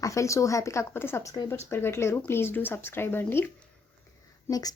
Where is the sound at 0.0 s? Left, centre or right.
Centre.